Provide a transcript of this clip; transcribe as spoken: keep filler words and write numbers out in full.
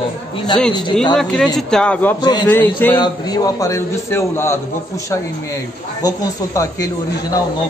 Gente, inacreditável. Aproveitem. Gente, a gente vai abrir o aparelho do seu lado, vou puxar e-mail, vou consultar aquele original novo.